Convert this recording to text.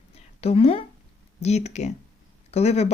Тому, дітки, коли ви